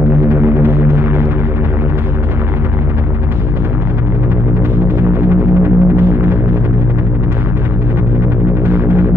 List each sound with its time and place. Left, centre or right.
0.3 s music: right
4.8 s music: right
8.6 s music: right